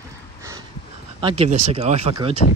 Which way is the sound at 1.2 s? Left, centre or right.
Right.